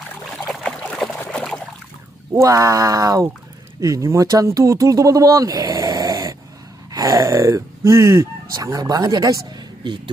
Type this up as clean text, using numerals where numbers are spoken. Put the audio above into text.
Wow, ini macan tutul teman-teman. Wih, sangar banget ya guys. Itu.